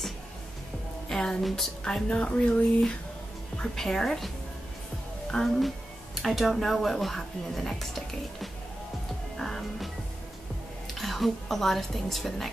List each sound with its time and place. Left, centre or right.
1.0 s a woman's voice: centre
5.3 s speech: centre
9.4 s music: centre
11.0 s speech: centre